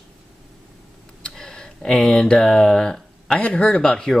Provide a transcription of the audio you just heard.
And I had heard about Hero.